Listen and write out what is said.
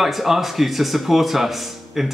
I'd like to ask you to support us in